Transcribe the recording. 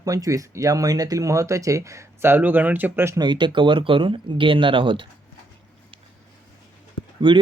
25 या महिन्यातील महत्त्वाचे चालू घडामोडीचे प्रश्न इथे कव्हर करून घेणार आहोत. व्हिडिओ.